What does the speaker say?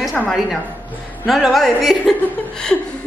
Es a Marina. No lo va a decir.